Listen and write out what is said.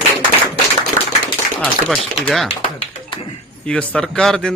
ಸುಭಾಷ್, ಈಗ ಸರ್ಕಾರದಿಂದ.